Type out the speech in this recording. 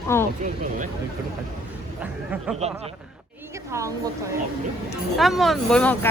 어. 좀 그러네. 별로 갈. 이게 다 앙버터예요. 한번 뭘 먹을까요?